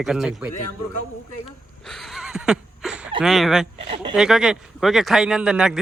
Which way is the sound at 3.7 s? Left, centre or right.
Centre.